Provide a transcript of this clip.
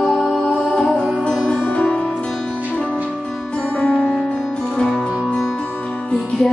I